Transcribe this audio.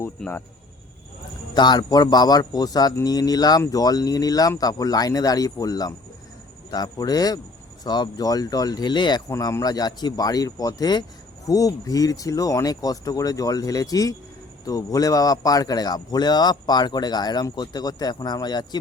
ভূতনাথ। তারপর বাবার প্রসাদ নিয়ে নিলাম, জল নিয়ে নিলাম, তারপর লাইনে দাঁড়িয়ে পড়লাম। তারপরে সব জল টল ঢেলে এখন আমরা যাচ্ছি বাড়ির পথে। খুব ভিড় ছিল, অনেক কষ্ট করে জল ঢেলেছি। তো ভোলে বাবা পার করেগা, ভোলে বাবা পার করেগা, এরম করতে করতে এখন আমরা যাচ্ছি।